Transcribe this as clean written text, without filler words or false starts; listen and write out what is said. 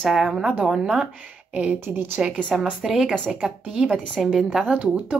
C'è una donna e ti dice che sei una strega, sei cattiva, ti sei inventata tutto.